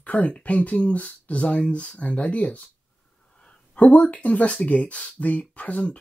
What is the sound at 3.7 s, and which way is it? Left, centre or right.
Speech, left.